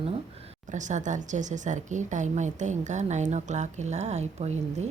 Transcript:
ప్రసాదాలు చేసేసరికి టైం అయితే ఇంకా 9 o'clock ఇలా అయిపోయింది.